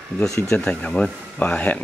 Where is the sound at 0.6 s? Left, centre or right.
Centre.